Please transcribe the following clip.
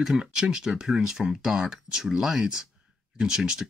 You can change the appearance from dark to light. You can change the